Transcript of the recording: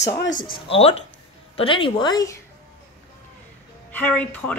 Size, it's odd. But anyway, Harry Potter.